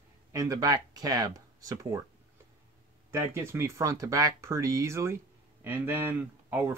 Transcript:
and the back cab support. That gets me front to back pretty easily, and then all we're